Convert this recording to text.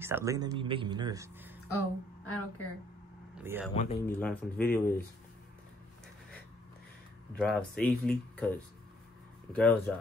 Stop looking at me, making me nervous. Oh, I don't care. Yeah, one thing you learn from the video is drive safely, because girls drive.